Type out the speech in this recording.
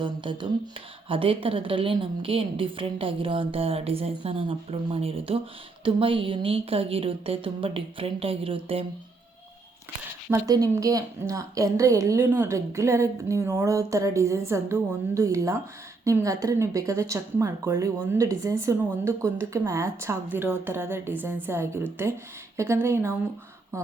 ಅಂಥದ್ದು. ಅದೇ ಥರದ್ರಲ್ಲಿ ನಮಗೆ ಡಿಫ್ರೆಂಟ್ ಆಗಿರೋವಂಥ ಡಿಸೈನ್ಸ್ನ ನಾನು ಅಪ್ಲೋಡ್ ಮಾಡಿರೋದು. ತುಂಬ ಯುನೀಕ್ ಆಗಿರುತ್ತೆ, ತುಂಬ ಡಿಫ್ರೆಂಟ್ ಆಗಿರುತ್ತೆ. ಮತ್ತು ನಿಮಗೆ ಅಂದರೆ ಎಲ್ಲೂ ರೆಗ್ಯುಲರಾಗಿ ನೀವು ನೋಡೋ ಥರ ಡಿಸೈನ್ಸ್ ಅಂತೂ ಒಂದು ಇಲ್ಲ. ನಿಮ್ಗೆ ಆ ಥರ ನೀವು ಬೇಕಾದರೆ ಚೆಕ್ ಮಾಡ್ಕೊಳ್ಳಿ. ಒಂದು ಡಿಸೈನ್ಸು ಒಂದಕ್ಕೊಂದಕ್ಕೆ ಮ್ಯಾಚ್ ಆಗದಿರೋ ಥರದ ಡಿಸೈನ್ಸೇ ಆಗಿರುತ್ತೆ. ಯಾಕಂದರೆ ನಾವು.